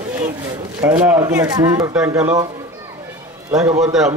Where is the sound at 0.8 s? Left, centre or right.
Centre.